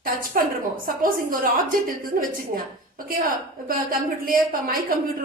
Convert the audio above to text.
Touch பண்றோமோ, suppose இங்க ஒரு ஆப்ஜெக்ட் இருக்குதுன்னு வச்சுக்கோங்க, ஓகேவா? இப்ப கம்ப்யூட்டர்லயே இப்ப my computer.